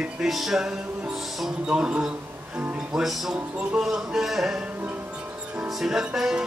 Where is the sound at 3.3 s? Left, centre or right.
Centre.